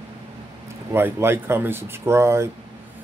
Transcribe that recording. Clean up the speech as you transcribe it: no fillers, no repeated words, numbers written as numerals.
Like, comment, subscribe.